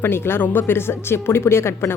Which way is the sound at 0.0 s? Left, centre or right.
Left.